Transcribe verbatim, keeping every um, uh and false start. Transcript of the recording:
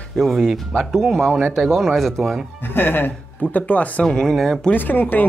Eu vi. Atuam mal, né? Tá igual nós atuando. Puta atuação ruim, né? Por isso que não tem.